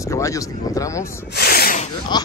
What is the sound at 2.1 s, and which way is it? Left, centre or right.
Speech, centre.